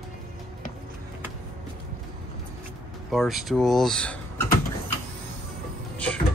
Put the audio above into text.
Bar stools.